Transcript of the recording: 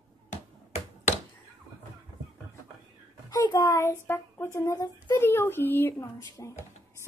Hey guys, back with another video here. No, I'm just kidding.